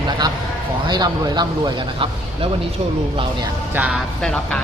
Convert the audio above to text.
นะครับ ขอให้ร่ำรวยร่ำรวยกันนะครับ แล้ววันนี้โชว์รูมเราเนี่ยจะได้รับการ